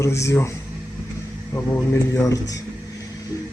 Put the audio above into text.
Разів або в мільярд.